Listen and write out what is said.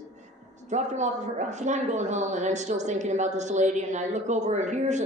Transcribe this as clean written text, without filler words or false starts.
Dropped him off at her house, and I'm going home, and I'm still thinking about this lady, and I look over, and here's